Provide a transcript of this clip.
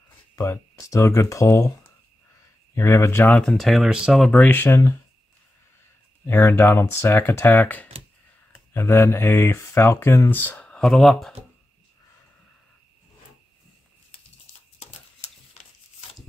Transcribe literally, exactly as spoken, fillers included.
But still a good pull. Here we have a Jonathan Taylor celebration, Aaron Donald sack attack, and then a Falcons huddle up.